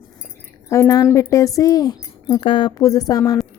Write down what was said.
అవి నానబెట్టేసి ఇంకా పూజ సామాన్.